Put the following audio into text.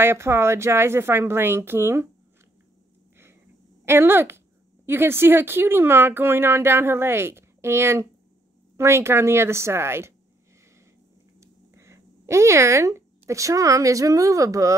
I apologize if I'm blanking. And look, you can see her cutie mark going on down her leg. And blank on the other side. And the charm is removable.